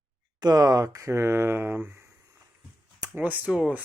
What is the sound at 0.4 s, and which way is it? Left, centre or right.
Speech, right.